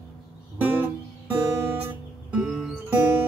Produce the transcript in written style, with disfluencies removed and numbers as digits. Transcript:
Vuelve.